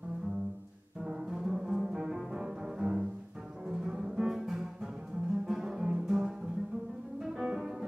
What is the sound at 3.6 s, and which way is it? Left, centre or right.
Double bass, centre.